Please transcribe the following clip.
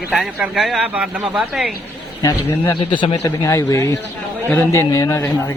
Kita nyo karga yun, ha? Baka namabate. Yan, tignan natin ito sa may tabing highway. Meron din, meron na rin makikita.